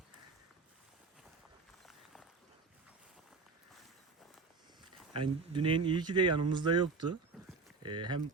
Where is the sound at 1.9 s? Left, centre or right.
Centre.